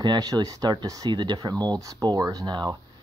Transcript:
You can actually start to see the different mold spores now.